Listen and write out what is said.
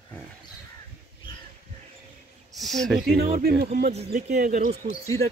इसमें दो तीन और भी मोहम्मद लिखे हैं, अगर उसको सीधा।